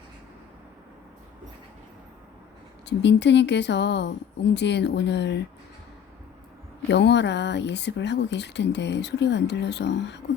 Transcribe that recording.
지금 민트님께서 웅진 오늘 영어라 예습을 하고 계실 텐데 소리가 안 들려서 하고.